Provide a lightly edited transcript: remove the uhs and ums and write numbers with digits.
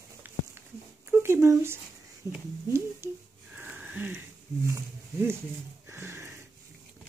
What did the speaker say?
Cookie Mouse.